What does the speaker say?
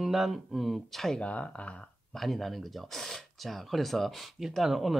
엄청난 차이가 많이 나는 거죠. 자, 그래서 일단은 오늘.